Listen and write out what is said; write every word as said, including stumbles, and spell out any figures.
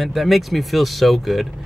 That makes me feel so good.